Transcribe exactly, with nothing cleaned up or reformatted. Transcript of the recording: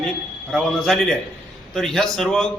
रवाना झालेली आहे. तर ह्या सर्व.